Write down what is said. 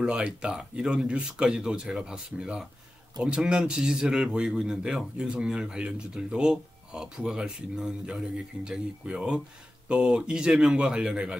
올라와 있다. 이런 뉴스까지도 제가 봤습니다. 엄청난 지지세를 보이고 있는데요. 윤석열 관련주들도 부각할 수 있는 여력이 굉장히 있고요. 또 이재명과 관련해.